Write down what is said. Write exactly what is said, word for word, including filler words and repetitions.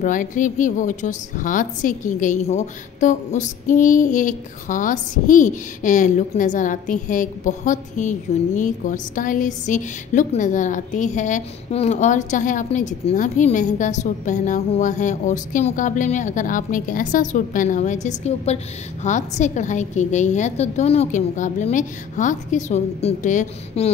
Embroidery भी वो जो हाथ से की गई हो तो उसकी एक ख़ास ही लुक नज़र आती है, एक बहुत ही यूनिक और स्टाइलिश सी लुक नज़र आती है। और चाहे आपने जितना भी महंगा सूट पहना हुआ है और उसके मुकाबले में अगर आपने एक ऐसा सूट पहना हुआ है जिसके ऊपर हाथ से कढ़ाई की गई है तो दोनों के मुकाबले में हाथ की सूट।